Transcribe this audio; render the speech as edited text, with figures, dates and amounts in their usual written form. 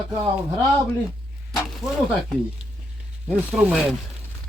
Така, он, граблі. Воно такий інструмент.